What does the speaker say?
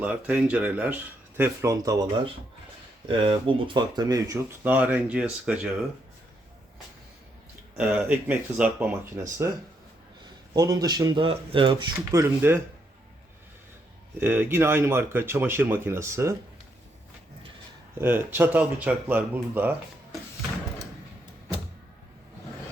Tencereler, teflon tavalar bu mutfakta mevcut. Narenciye sıkacağı, ekmek kızartma makinesi. Onun dışında şu bölümde yine aynı marka çamaşır makinesi. Çatal bıçaklar burada.